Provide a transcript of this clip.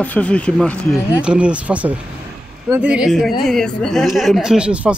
Pfiffig gemacht hier. Hier drin ist Wasser. Смотри, как интересно. Im Tisch ist Wasser.